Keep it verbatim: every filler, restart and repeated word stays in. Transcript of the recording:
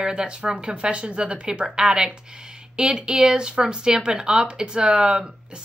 That's from Confessions of the Paper Addict. It is from Stampin' Up. It's a